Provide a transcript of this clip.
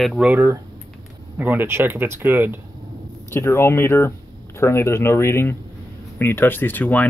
Rotor. I'm going to check if it's good. Get your ohmmeter. Currently there's no reading. When you touch these two